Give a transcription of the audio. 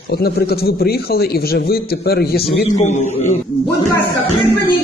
От, наприклад, ви приїхали і вже ви тепер є свідком. Будь ласка, припиніть.